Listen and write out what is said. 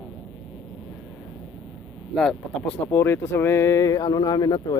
Patapos na po rito sa may ano namin na to.